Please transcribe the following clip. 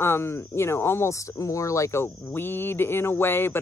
You know, almost more like a weed in a way, but